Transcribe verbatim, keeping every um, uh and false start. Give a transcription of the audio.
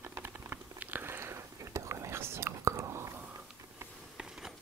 Je te remercie encore.